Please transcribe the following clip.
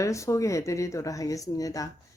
소개해 드리도록 하겠습니다.